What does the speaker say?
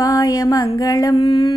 మంగళం.